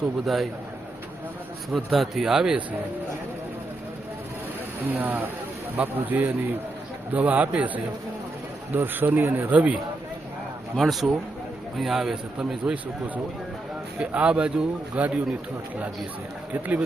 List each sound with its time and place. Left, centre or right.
1.7 s a man's voice: centre
4.9 s a man's voice: right
8.7 s a man's voice: right
10.8 s a man's voice: centre
14.0 s speech: centre
16.5 s a man's voice: centre